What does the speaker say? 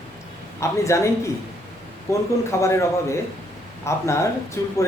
আপনি জানেন কি কোন কোন খাবারের অভাবে আপনার চুল পড়ে?